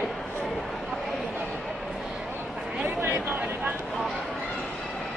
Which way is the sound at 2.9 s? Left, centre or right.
Right.